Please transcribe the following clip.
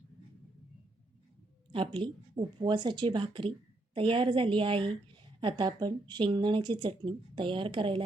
आपली उपवासाची भाकरी तयार झाली आहे. आता आपण शेंगदाण्याची चटणी तयार करायला.